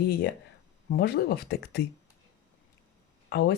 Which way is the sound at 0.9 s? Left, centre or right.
Left.